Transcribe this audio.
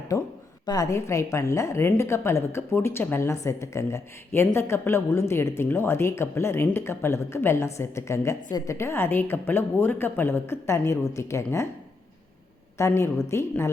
இப்போ அதே ஃப்ரை பேனில் 2 கப் அளவுக்கு பொடிச்ச வெல்லம் சேர்த்துக்கங்க. எந்த கப்பில் உளுந்து எடுத்தீங்களோ அதே கப்பில் 2 கப் அளவுக்கு வெல்லம் சேர்த்துக்கங்க. சேர்த்துட்டு அதே கப்பில் 1 கப் அளவுக்கு தண்ணீர் ஊற்றிக்கங்க. தண்ணீர் ஊற்றி நல்லா